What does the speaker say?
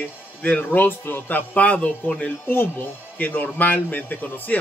Del rostro tapado con el humo que normalmente conocíamos.